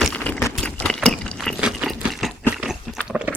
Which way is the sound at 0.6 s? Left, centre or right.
Left.